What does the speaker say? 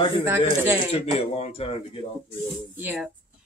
Back in the day, it took me a long time to get all three of them. Yeah.